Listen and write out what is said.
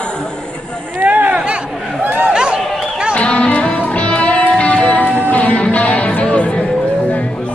Yeah!